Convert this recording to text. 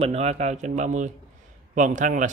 Bình hoa cao trên 30, vòng thân là.